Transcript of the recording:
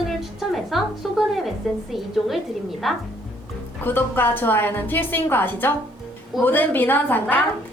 을 추첨해서 소그램 에센스 2종을 드립니다. 구독과 좋아요는 필수인 거 아시죠? 모든 민원 상담.